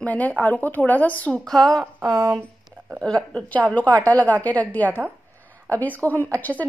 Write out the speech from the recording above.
मैंने आलू को थोड़ा सा सूखा चावलों का आटा लगा के रख दिया था। अभी इसको हम अच्छे से